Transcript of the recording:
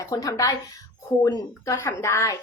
คนทำได้ คุณก็ทำได้